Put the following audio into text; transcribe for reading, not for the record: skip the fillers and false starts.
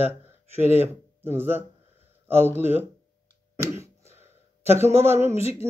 Şöyle yaptığınızda algılıyor. Takılma var mı? Müzik.